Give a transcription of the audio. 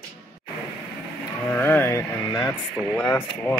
All right, and that's the last one.